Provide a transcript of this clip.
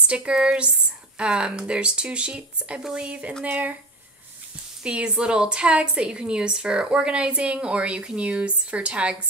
Stickers. There's two sheets, I believe, in there. These little tags that you can use for organizing, or you can use for tags.